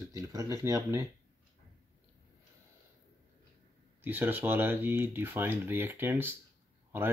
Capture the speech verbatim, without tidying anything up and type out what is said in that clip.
तीन फ़र्क लिखने आपने। तीसरा सवाल है जी, define reactants.